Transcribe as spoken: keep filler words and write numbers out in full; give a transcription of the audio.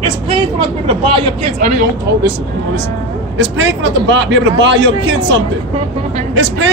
It's painful not to be able to buy your kids. I mean, don't, don't listen, don't listen. It's painful not to buy, be able to buy your kids something. It's painful.